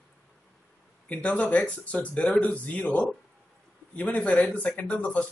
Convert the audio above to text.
In terms of x, so its derivative is 0. Even if I write the second term, the first